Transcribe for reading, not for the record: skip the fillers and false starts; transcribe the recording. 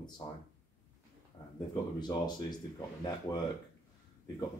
Time. They've got the resources, they've got the network, they've got the